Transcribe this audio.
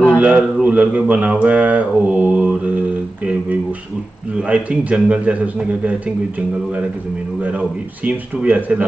Ruler कोई बना हुआ है और के भाई उस I think जंगल जैसे उसने कहा कि I think जंगल वगैरह की ज़मीन वगैरह होगी, seems to be ऐसे लग।